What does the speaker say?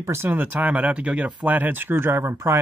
Percent of the time, I'd have to go get a flathead screwdriver and pry